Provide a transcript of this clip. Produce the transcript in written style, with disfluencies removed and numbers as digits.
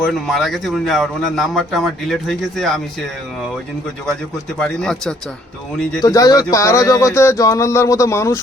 মারা গেছে উনি, আর ওনার নাম্বারটা আমার ডিলিট হয়ে গেছে, আমি সে ওই জন্য করে যোগাযোগ করতে পারিনি। আচ্ছা আচ্ছা। তো উনি তো যাই হোক, পায়রা জগতে জয়নালদার মতো মানুষ।